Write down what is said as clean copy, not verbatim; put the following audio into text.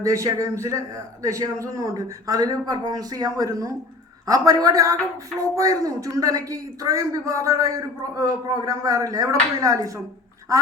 ദേശീയ ഗെയിംസ് ഒന്നുമുണ്ട്, അതിൽ പെർഫോമൻസ് ചെയ്യാൻ വരുന്നു. ആ പരിപാടി ആകെ ഫ്ലോപ്പായിരുന്നു. ചുണ്ടനക്ക് ഇത്രയും വിവാദമായ ഒരു പ്രോഗ്രാം വേറെ ഇല്ല. എവിടെ പോയി ലാലിസം?